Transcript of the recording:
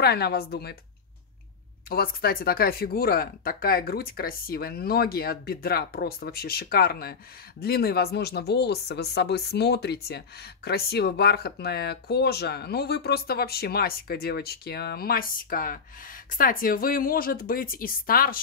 Правильно о вас думает. У вас, кстати, такая фигура, такая грудь красивая, ноги от бедра просто вообще шикарные. Длинные, возможно, волосы, вы с собой смотрите, красивая бархатная кожа. Ну, вы просто вообще маська, девочки, маська. Кстати, вы, может быть, и старше.